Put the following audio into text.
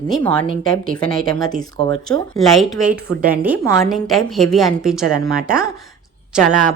Morning time tiffin ఐటెంగా తీసుకోవచ్చు. Light weight food అండి. Morning time heavy అనిపించదు అనమాట. చాలా.